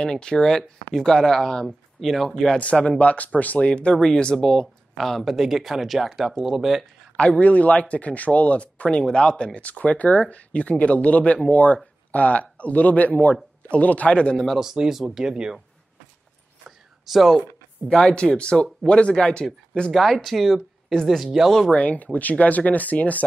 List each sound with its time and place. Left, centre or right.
0.0 s speech: centre
2.6 s speech: left; by 6.8 s centre
7.2 s speech: left
9.6 s speech: left
14.6 s speech: centre
16.6 s a sound: centre
17.8 s speech: centre
19.9 s speech: centre
21.7 s speech: left